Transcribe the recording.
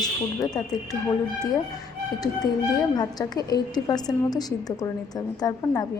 ফুটবে, তাতে একটু হলুদ দিয়ে একটু তেল দিয়ে ভাতটাকে 80% মতো সিদ্ধ করে নিতে হবে, তারপর নামিয়ে।